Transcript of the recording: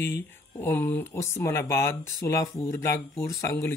Osmanabad, Solapur, Nagpur, Sangli.